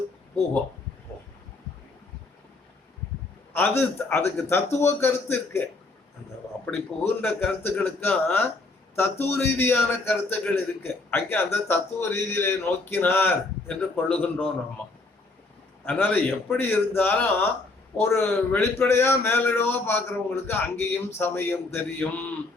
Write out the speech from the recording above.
புகும். அதுக்கு தத்துவ கருத்து இருக்கு. அந்த அப்படி புகுன்ற கருத்துக்களுக்கும் தத்துவ ரீதியான கருத்துக்கள் இருக்கு. அங்கே அந்த தத்துவ ரீதியிலே நோக்கினார் என்று கொள்ளுகின்றோம் நம்ம. அதனால எப்படி இருந்தாலும் ஒரு வெளிப்படையா மேலிடமா பார்க்கிறவங்களுக்கு அங்கேயும் சமயம் தெரியும்.